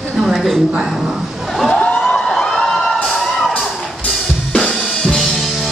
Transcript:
那我来个500好不好？